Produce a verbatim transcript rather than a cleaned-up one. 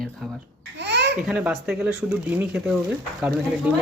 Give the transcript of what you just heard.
খাবার। এখানে বাঁচতে গেলে শুধু ডিমই খেতে হবে, কারণ এখানে ডিমের।